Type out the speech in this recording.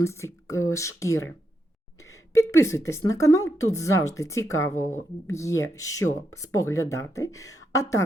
шкіри. Підписуйтесь на канал, тут завжди цікаво є, що споглядати. А також